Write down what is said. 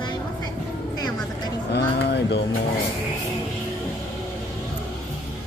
ざいませ。1000円お預かりします。はい、どうも。